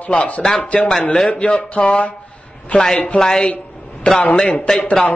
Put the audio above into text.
ធ្លាប់ស្ដាប់ ចឹងបានលើកយកធម៌ប្លែកប្លែកត្រង់នេះបន្តិចត្រង់។